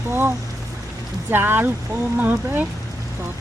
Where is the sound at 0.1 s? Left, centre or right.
Right.